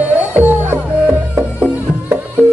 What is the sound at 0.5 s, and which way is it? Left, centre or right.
Music, right.